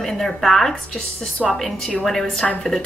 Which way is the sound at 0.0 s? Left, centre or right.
Centre.